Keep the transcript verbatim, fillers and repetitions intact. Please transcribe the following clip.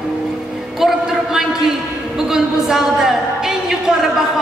Ko'rib turibmanki, bugun bu zalda eng yuqori baho.